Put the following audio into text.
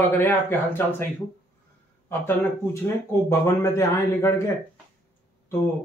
करे आपके हालचाल सही हो। अब तक पूछ लें को भवन में ते आए लिकड़ के, तो।